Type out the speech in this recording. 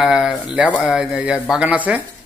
Lab বাগান আছে।